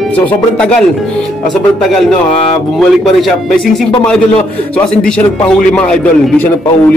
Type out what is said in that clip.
So sobrang tagal. Sobrang tagal, no. Bumalik pa rin siya. May singsing pa, mga idol, no. So as hindi siya nagpahuli, mga idol, hindi siya nagpahuli.